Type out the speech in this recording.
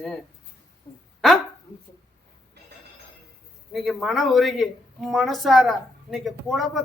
இன்னைக்கு மன உருகி மனசார இன்னைக்கு குழப்ப.